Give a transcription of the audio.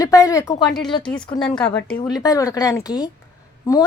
ఉల్లిపాయలు ఎక్కువ క్వాంటిటీలో తీసుకున్నాను కాబట్టి ఉల్లిపాయలు ఉడకడానికి.